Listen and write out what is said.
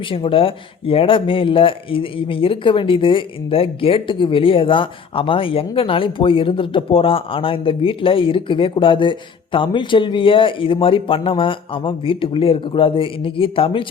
விஷயம் கூட இடமே இல்லை. இது இவன் இருக்க வேண்டியது இந்த கேட்டுக்கு வெளியே தான். அவன் எங்கனாலும் போய் இருந்துட்டு போகிறான். ஆனால் இந்த வீட்டில் இருக்கவே கூடாது. தமிழ் செல்வியை இது மாதிரி பண்ணவன் அவன் வீட்டுக்குள்ளேயே இருக்கக்கூடாது. இன்றைக்கி தமிழ்.